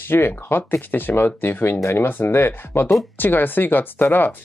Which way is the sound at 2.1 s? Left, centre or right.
Left.